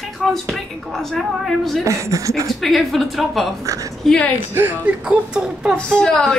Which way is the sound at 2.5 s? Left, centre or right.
Centre.